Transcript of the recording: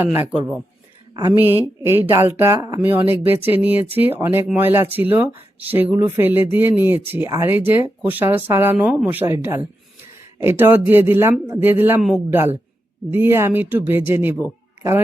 রান্না করব। আমি এই ডালটা আমি অনেক বেছে নিয়েছি, অনেক ময়লা ছিল সেগুলো ফেলে দিয়ে নিয়েছি। আর এই যে খোসা ছাড়ানো মসুরের ডাল, এটাও দিয়ে দিলাম মুগ ডাল দিয়ে আমি একটু ভেজে নিব, কারণ।